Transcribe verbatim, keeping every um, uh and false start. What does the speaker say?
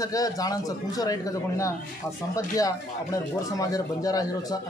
जाणंच कुणसो right का कोणी ना आ संपत भिया આપણે गोर समाजेर बंजारा हीरो।